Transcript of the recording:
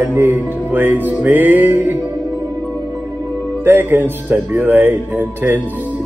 Need to please me. They can stimulate intensity.